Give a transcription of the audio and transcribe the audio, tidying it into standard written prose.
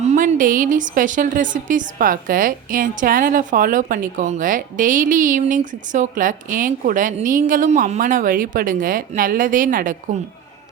அம்மன் daily special recipes பார்க்க என் சேனலை follow பண்ணிக்கோங்க. Daily evening 6 ஓ கிளாக் என் கூட நீங்களும் அம்மனை வழிபடுங்க, நல்லதே நடக்கும்.